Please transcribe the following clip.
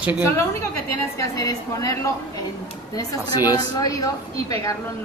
Chequen. Lo único que tienes que hacer es ponerlo en ese extremo del oído y pegarlo en